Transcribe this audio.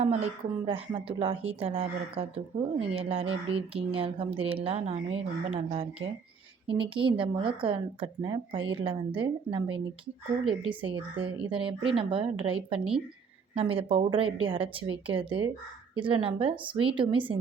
அலைக்கும் ரஹ்மத்துல்லாஹி தலா பரக்காத்துஹு. நீங்கள் எல்லோரும் எப்படி இருக்கீங்க? அல்ஹம்துலில்லாஹ், நானுமே ரொம்ப நல்லா இருக்கேன். இன்றைக்கி இந்த முளை கட்டின பயிரில் வந்து நம்ம இன்றைக்கி கூழ் எப்படி செய்கிறது, இதை எப்படி நம்ம ட்ரை பண்ணி நம்ம இதை பவுடராக எப்படி அரைச்சி வைக்கிறது, இதில் நம்ம ஸ்வீட்டுமே செஞ்சு.